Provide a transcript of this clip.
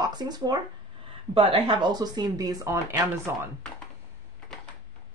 Unboxings for, but I have also seen these on Amazon.